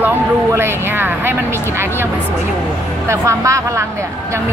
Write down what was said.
ลองดูอะไรอย่างเงี้ยให้มันมีกลิ่นอายที่ยังเป็นสวยอยู่ แต่ความบ้าพลังเนี่ยยังมี